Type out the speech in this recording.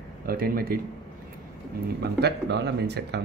ở trên máy tính bằng cách đó là mình sẽ cầm.